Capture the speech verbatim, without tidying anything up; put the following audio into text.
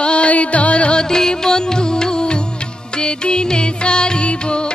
দরদি বন্ধু যেদিনে সারিব।